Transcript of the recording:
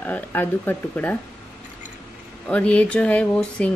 आलू का टुकड़ा, और ये जो है वो